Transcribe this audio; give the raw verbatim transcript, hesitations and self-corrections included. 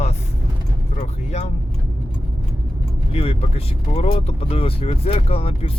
Нас трохи ям. Лівий показчик повороту, подивились ліве дзеркало на пів.